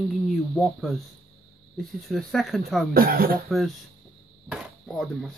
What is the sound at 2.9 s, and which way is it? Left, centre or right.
Speech, right.